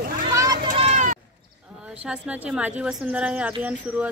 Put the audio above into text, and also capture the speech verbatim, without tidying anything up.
शासनाचे माझी वसुंधरा हे अभियान सुरू.